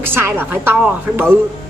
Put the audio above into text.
Size là phải to, phải bự.